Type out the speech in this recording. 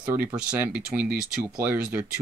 30% between these two players. They're